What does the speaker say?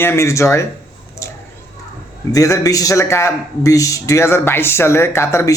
মিয়ামির জয়। 2020 সালে 2022 সালে কাতার।